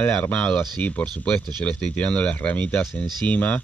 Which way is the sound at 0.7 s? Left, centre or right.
Left.